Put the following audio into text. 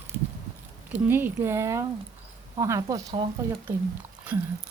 กินนี่อีกแล้ว พอหายปวดท้องก็จะกิน